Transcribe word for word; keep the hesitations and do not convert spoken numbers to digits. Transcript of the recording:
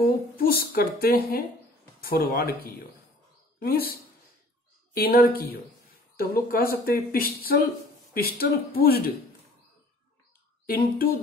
को पुश करते हैं फॉरवर्ड की ओर, मीन्स इनर की ओर। तो हम लोग कह सकते हैं piston piston pushed into.